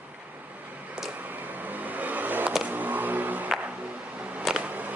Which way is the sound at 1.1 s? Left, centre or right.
Right.